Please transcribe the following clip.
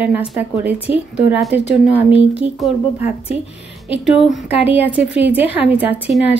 নাস্তা করেছি। তো রাতের জন্য আমি কি করব ভাবছি, একটু কারি আছে ফ্রিজে, আমি চাচ্ছি না।